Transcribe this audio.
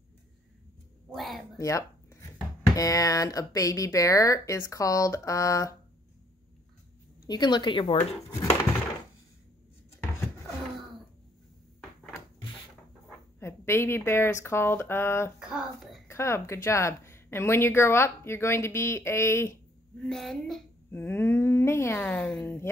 Web. Yep. And a baby bear is called a... You can look at your board. A baby bear is called a... Cub. Cub. Good job. And when you grow up, you're going to be a... Man. Man.